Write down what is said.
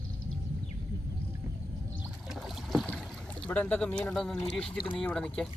ഇവിടെ എന്തൊക്കെ മീനുണ്ടെന്ന് നിരീക്ഷിച്ചിട്ട് നീ ഇവിടെ നിൽക്കേ.